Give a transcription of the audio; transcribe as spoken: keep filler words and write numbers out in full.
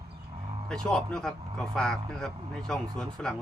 ถ้าชอบนะครับก็ฝากนะครับในช่องสวนฝรั่ง